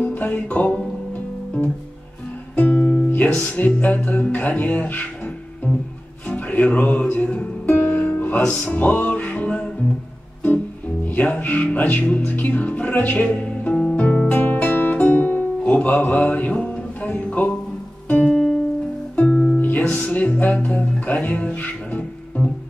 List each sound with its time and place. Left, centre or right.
0.0 s music: left
2.5 s music: left
5.7 s music: centre
6.2 s music: left
8.4 s music: centre
11.3 s music: left
14.3 s guitar: left
18.0 s music: left